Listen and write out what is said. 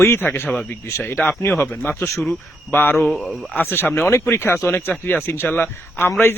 হয়েই থাকে, স্বাভাবিক বিষয়। এটা আপনিও হবেন, মাত্র শুরু বা আরো আছে সামনে অনেক পরীক্ষা আছে, অনেক চাকরি আছে ইনশাল্লাহ। আমরাই।